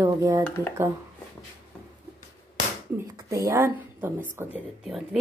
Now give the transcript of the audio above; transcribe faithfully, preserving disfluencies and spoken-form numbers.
हो गया अद्विक का मिल्क तैयार, तो मैं इसको दे देती हूँ अद्विक।